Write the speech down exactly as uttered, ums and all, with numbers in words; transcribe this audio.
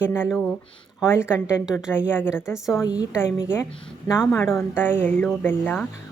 ಸ್ಕಿನ್ನಲ್ಲೂ oil content dry ಆಗಿರುತ್ತೆ. So ಈ ಟೈಮಿಗೆ ನಾವು ಮಾಡುವಂಥ ಎಳ್ಳು ಬೆಲ್ಲ.